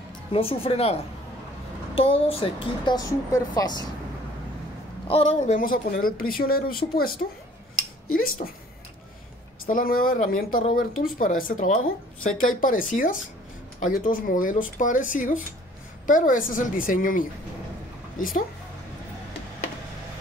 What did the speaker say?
No sufre nada. Todo se quita súper fácil. Ahora volvemos a poner el prisionero en su puesto y listo. Esta es la nueva herramienta Rover Tools para este trabajo. Sé que hay parecidas, hay otros modelos parecidos, pero este es el diseño mío. ¿Listo?